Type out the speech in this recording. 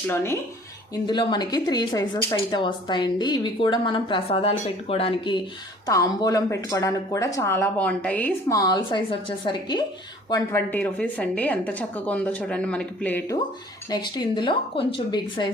లోని ఇందులో మనకి 3 సైజెస్ అయితే వస్తాయండి. ఇవి కూడా మనం ప్రసాదాలు పెట్టుకోవడానికి, తాంబూలం పెట్టుకోవడానికి కూడా చాలా బాగుంటాయి. స్మాల్ సైజ్ వచ్చేసరికి 120 రూపీస్ అండి. ఎంత చక్కగా ఉందో చూడండి మనకి ప్లేటు. నెక్స్ట్ ఇందులో కొంచెం బిగ్ సైజ్.